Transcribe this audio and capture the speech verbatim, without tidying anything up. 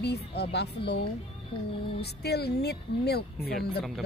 Beef uh, buffalo who still need milk, from the, Milk from the